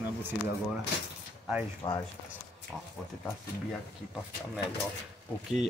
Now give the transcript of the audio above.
Pra vocês agora as vagens. Ó, vou tentar subir aqui para ficar melhor, porque